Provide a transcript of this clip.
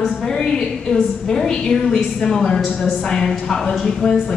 It was very eerily similar to the Scientology quiz.